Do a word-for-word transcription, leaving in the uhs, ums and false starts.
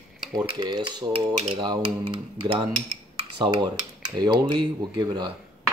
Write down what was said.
Porque eso le da un gran sabor. Aioli will give it a